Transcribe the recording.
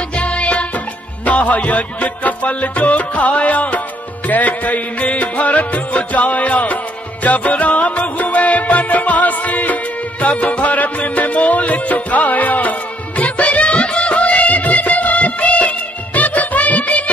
जाया। महायज्ञ का फल जो खाया, कैकई ने भरत को जाया। जब राम हुए बनवासी, तब भरत ने मोल चुकाया। जब राम हुए बनवासी, तब भरत।